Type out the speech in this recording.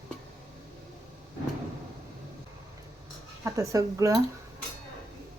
आता सगळं.